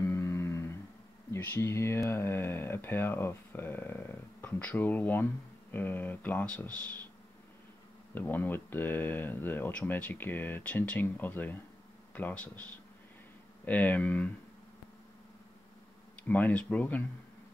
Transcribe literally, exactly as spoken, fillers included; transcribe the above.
Um, you see here uh, a pair of uh, Control one uh, glasses, the one with the, the automatic uh, tinting of the glasses. Um, mine is broken.